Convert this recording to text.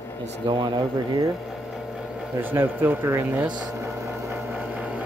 It's going over here. There's no filter in this.